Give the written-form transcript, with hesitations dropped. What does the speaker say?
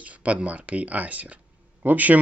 Под маркой Acer. В общем,